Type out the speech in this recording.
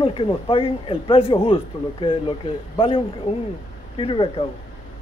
Que nos paguen el precio justo, lo que vale un kilo de cacao.